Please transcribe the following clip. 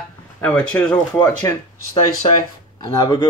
Anyway, cheers all for watching. Stay safe and have a good